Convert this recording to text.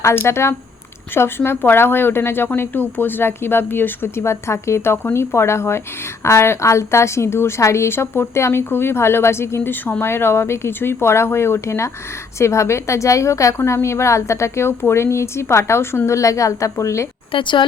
আলতাটা সবসময় পরা হয়ে ওঠে না, যখন একটু উপোস রাখি বা বৃহস্পতিবার থাকে তখনই পরা হয়। আর আলতা, সিঁদুর, শাড়ি এসব পরতে আমি খুবই ভালোবাসি, কিন্তু সময়ের অভাবে কিছুই পরা হয়ে ওঠে না সেভাবে। তা যাই হোক, এখন আমি এবার আলতাটাকেও পরে নিয়েছি, পাটাও সুন্দর লাগে আলতা পরলে। তা চল।